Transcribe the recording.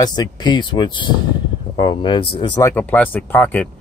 Plastic piece, which, oh man, it's like a plastic pocket.